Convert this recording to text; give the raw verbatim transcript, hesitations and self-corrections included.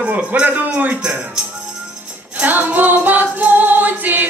Колядуйте! Там у Бахмуті.